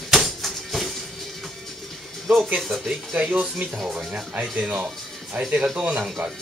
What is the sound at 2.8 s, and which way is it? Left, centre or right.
Speech, right.